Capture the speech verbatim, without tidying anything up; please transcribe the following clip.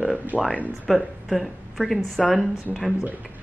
The blinds, but the freaking sun sometimes like